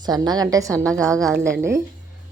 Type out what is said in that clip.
సన్నగా అంటే సన్నగా కాదులేండి.